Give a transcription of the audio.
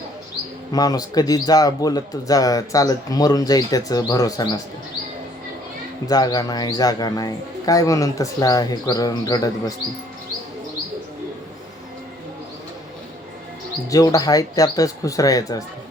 माणूस कधी जा बोलत जा चालत मरून जाईल त्याचं भरोसा नसतो. जागा नाही, जागा नाही काय म्हणून तसला हे करून रडत बसते. जेवढं आहे त्यातच खुश राहायचं असतं.